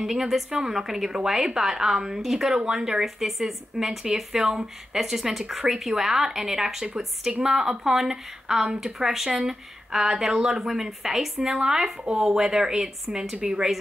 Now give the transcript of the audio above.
Ending of this film, I'm not going to give it away, but you've got to wonder if this is meant to be a film that's just meant to creep you out and it actually puts stigma upon depression that a lot of women face in their life, or whether it's meant to be raising